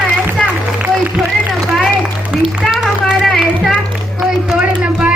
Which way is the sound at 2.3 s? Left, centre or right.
Centre.